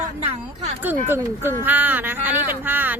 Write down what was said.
หนังค่ะ กึ่งกึ่งกึ่งผ้านะ อันนี้เป็นผ้า